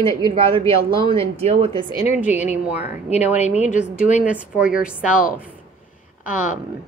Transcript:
That you'd rather be alone than deal with this energy anymore. You know what I mean? Just doing this for yourself.